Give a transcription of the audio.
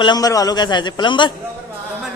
Plumber वालों कैसा है प्लम्बर।